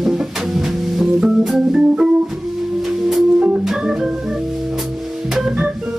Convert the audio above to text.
(no speech)